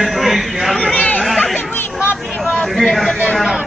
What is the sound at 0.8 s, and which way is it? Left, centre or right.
Speech, left.